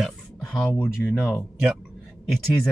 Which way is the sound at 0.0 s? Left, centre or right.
Centre.